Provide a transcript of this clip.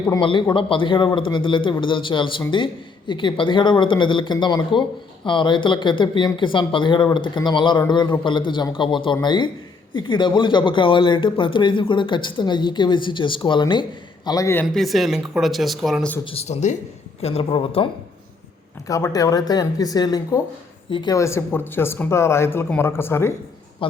ఇప్పుడు మళ్ళీ కూడా 17వ విడత నిధులు అయితే విడుదల చేయాల్సి ఉంది. ఇక ఈ 17వ విడత నిధుల కింద మనకు రైతులకైతే PM Kisan 17వ విడత కింద మళ్ళీ 2000 రూపాయలు అయితే జమ కాబోతున్నాయి. ఇక ఈ డబ్బులు జమ కావాలి అంటే ప్రతి రైతు కూడా ఖచ్చితంగా ఈకేవైసీ చేసుకోవాలని, అలాగే ఎన్పిసిఐ లింక్ కూడా చేసుకోవాలని సూచిస్తుంది కేంద్ర ప్రభుత్వం. కాబట్టి ఎవరైతే NPCI link, eKYC పూర్తి చేసుకుంటో ఆ రైతులకు మరొకసారి.